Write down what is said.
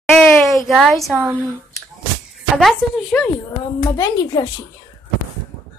Hey guys, I got something to show you. My Bendy plushie.